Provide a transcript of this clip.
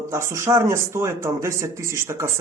А сушарня стоїть там 10 тисяч така.